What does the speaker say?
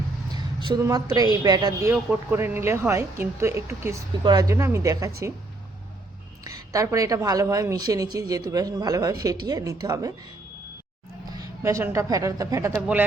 শুধুমাত্র এই ব্যাটার দিয়েও কোট করে নিলে হয়, কিন্তু একটু ক্রিস্পি করার জন্য আমি দেখাচ্ছি। তারপরে এটা ভালোভাবে মিশিয়ে নিচ্ছি, যেহেতু বেসন ভালোভাবে ফেটিয়ে নিতে হবে। বেসনটা ফেটাতে ফেটাতে বলে।